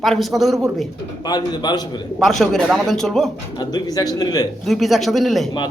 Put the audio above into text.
Per piece কত করে পড়বে? পার পিস 1200 করে। 1200 করে। দামাদাম চলবো? আর দুই পিস একসাথে নিলে? দুই পিস একসাথে নিলে?